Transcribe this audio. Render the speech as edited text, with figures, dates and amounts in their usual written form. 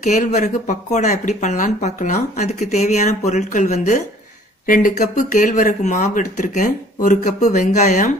கேழ்வரகு பக்கோடா எப்படி பண்ணலான்னு பார்க்கலாம். அதுக்கு தேவையான பொருட்கள் 2 கப்பு கேழ்வரகு மாவு எடுத்திருக்கேன், 1 கப்பு வெங்காயம்.